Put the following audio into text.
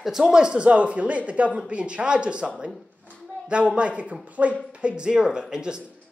It's almost as though if you let the government be in charge of something, they will make a complete pig's ear of it and just